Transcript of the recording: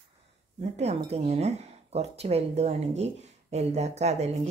എന്നിട്ട് നമുക്കിങ്ങനെ കുറച്ച് വലുത് വേണമെങ്കിൽ വലുതാക്കുക, അതല്ലെങ്കിൽ.